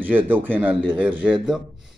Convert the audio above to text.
الجادة وكاينه اللي غير جاده.